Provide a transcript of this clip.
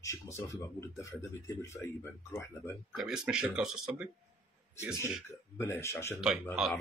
شيك مصرفي مقبول الدفع ده بيتقبل في اي بنك. رحنا بنك. طب اسم الشركة يا أستاذ صبري؟ اسم الشركة بلاش عشان ما طيب، حاضر.